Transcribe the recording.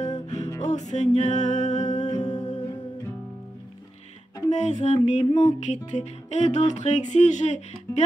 Ô Seigneur. Mes amis m'ont quitté et d'autres exigé.